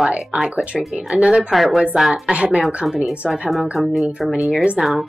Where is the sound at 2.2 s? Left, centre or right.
Centre.